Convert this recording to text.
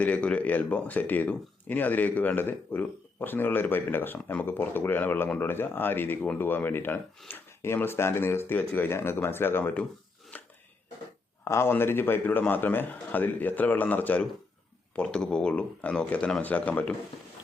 ഇതിലേക്കൊരു elbow set ചെയ്തു. ഇനി അതിലേക്ക് വേണ്ടത് ഒരു കുറച്ച് നീളമുള്ള ഒരു പൈപ്പിന്റെ കഷ്ണം, നമുക്ക് പുറത്തു കൂടെയാണ് വെള്ളം കൊണ്ടുപോകണമെന്ന് വെച്ചാൽ ആ രീതിക്ക് കൊണ്ടുപോകാൻ വേണ്ടിയിട്ടാണ്. ഇനി നമ്മൾ സ്റ്റാൻഡ് നിർത്തി വെച്ച് കഴിഞ്ഞാൽ നിങ്ങൾക്ക് മനസ്സിലാക്കാൻ പറ്റും, ആ 1.5 ഇഞ്ച് പൈപ്പിലൂടെ മാത്രമേ അതിൽ എത്ര വെള്ളം നിറച്ചാലും പുറത്തേക്ക് പോകുള്ളൂ. അത് നോക്കിയാൽ തന്നെ മനസ്സിലാക്കാൻ പറ്റും.